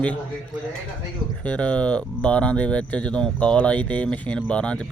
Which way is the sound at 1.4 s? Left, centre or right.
Centre.